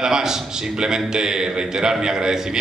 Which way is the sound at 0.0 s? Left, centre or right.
Centre.